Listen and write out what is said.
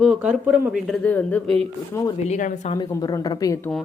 இப்போது கற்பூரம் அப்படின்றது வந்து சும்மா ஒரு வெள்ளிக்கிழமை சாமி கும்பிட்றோன்றப்ப ஏற்றுவோம்.